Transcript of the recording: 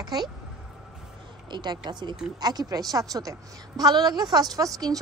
দেখাই, এইটা একটা আছে দেখুন, একই প্রাইস 700-তে। ভালো লাগলে ফার্স্ট ফার্স্ট।